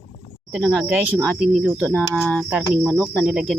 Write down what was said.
Ito na nga guys, yung ating niluto na karning manok na nilagyan.